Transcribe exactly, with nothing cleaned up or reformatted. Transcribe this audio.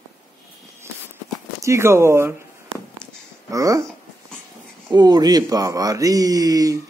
কি খবর? হ্যাঁ, ওরে বাবা রে।